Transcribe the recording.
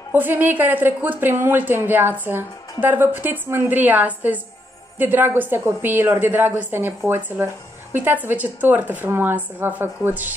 O femeie care a trecut prin multe în viață, dar vă puteți mândri astăzi de dragostea copiilor, de dragostea nepoților. Uitați-vă ce tortă frumoasă v-a făcut.